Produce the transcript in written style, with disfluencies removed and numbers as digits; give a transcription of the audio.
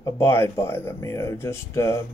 abide by them. You know, just